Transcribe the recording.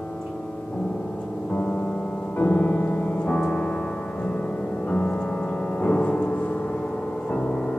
(no speech)